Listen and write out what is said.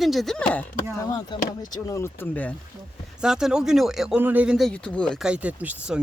Değil mi? Ya. Tamam, hiç onu unuttum ben. Zaten o günü onun evinde YouTube'u kayıt etmişti son.